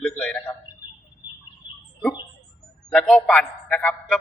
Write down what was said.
ลึกเลยนะครับ ปึ๊บ แล้วก็ฟันนะครับ